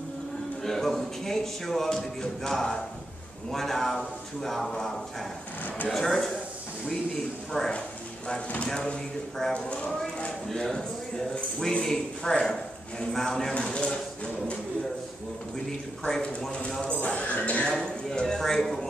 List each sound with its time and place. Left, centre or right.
0.6 s speech: centre
7.5 s speech: centre
17.7 s speech: centre